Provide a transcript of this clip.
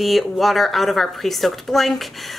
The water out of our pre-soaked blank.